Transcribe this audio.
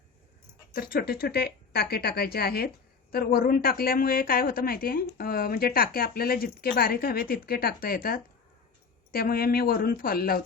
तर छोटे छोटे टाके टाकायचे आहेत. तर वरून टाकल्यामुळे काय होतं माहिती आहे, म्हणजे टाके आपल्याला जितके बारीक हवे तितके टाकता येतात, त्यामुळे मी वरून फॉल लावते.